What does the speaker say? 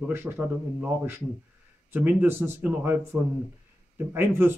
Berichterstattung in Nachrichten, zumindest innerhalb von dem Einfluss.